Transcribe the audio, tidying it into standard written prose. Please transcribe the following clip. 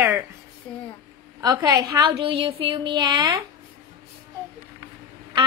Okay, how do you feel, Mia?